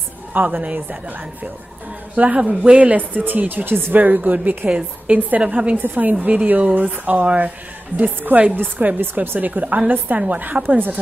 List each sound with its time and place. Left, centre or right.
0.3 s speech: right
4.6 s a woman's voice: centre
5.8 s speech: right
8.0 s speech: right
9.2 s a woman's voice: right
9.5 s speech: right